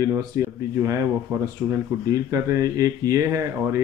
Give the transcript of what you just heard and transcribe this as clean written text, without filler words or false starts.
University अभी जो है वो फॉरेन स्टूडेंट को डील कर रहे हैं। एक ये है और।